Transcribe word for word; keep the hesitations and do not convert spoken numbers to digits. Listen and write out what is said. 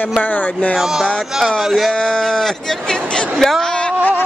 Married now. Back up, yeah. No.